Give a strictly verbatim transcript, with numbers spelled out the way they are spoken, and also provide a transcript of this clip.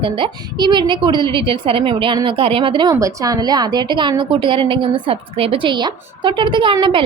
ഈ വീടിന്റെ കൂടുതൽ ഡീറ്റെയിൽസ് അറിയാം, എവിടെയാണെന്നൊക്കെ അറിയാം. അതിനു മുമ്പ് ചാനൽ ആദ്യമായിട്ട് കാണുന്ന കൂട്ടുകാരുണ്ടെങ്കിൽ ഒന്ന് സബ്സ്ക്രൈബ് ചെയ്യാം. തൊട്ടടുത്ത് കാണുന്ന ബെൽ.